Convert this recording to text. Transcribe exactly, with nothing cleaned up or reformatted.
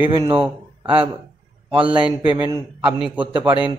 বিভিন্ন online payment আপনি করতে পারেন।